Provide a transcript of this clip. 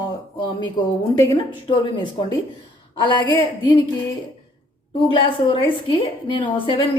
మీకు ఉంటే గిన స్టోర్ బియ్యం వేసుకోండి. అలాగే దీనికి 2 గ్లాసు రైస్కి నేను 7.